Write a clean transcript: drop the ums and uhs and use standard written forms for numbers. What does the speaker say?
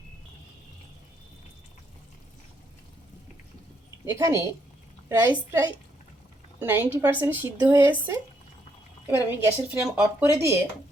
এখানে রাইস প্রায় 90% সিদ্ধ হয়ে এসছে। এবার আমি গ্যাসের ফ্লেম অফ করে দিয়ে।